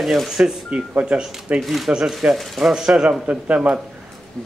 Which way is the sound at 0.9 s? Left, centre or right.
Right.